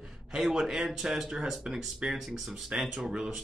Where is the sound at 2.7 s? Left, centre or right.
Right.